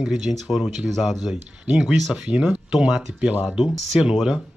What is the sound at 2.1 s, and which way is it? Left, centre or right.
A man's voice, right.